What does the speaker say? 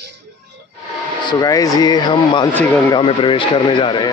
So guys, ये हम मानसी गंगा में प्रवेश करने जा रहे हैं।